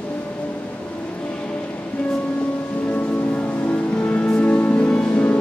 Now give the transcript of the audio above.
(no speech)